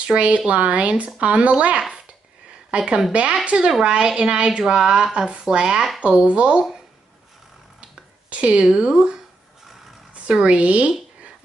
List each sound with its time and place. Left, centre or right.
0.0 s speech: right
1.8 s a woman's voice: centre
7.8 s a sound: right
8.6 s a woman's voice: centre